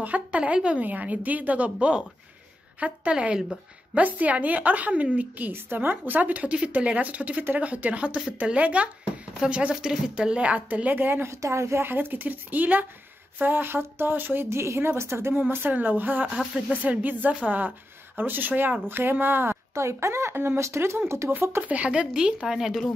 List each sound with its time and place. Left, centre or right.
0.0 s speech: right
3.9 s speech: right
5.5 s speech: right
11.4 s speech: right
21.3 s speech: right
21.6 s speech: right; by 22.8 s centre